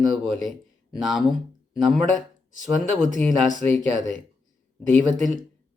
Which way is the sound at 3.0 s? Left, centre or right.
Right.